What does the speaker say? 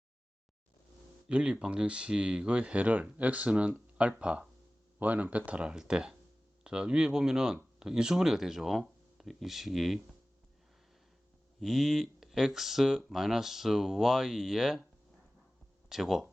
연립방정식의 해를 x는 알파, y는 베타라 할 때, 자, 위에 보면은 인수분해가 되죠. 이 식이 2x-y의 제곱.